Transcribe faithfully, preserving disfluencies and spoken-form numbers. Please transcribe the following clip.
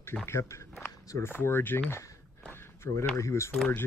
And kept sort of foraging for whatever he was foraging.